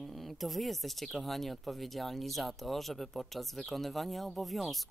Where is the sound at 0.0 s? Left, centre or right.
Centre.